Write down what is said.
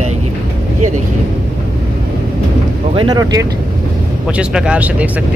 जाएगी। ये देखिए हो गई ना रोटेट, कुछ इस प्रकार से देख सकते।